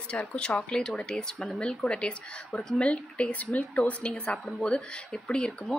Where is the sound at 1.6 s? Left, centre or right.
Centre.